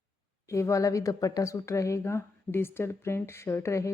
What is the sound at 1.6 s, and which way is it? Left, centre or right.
Speech, left.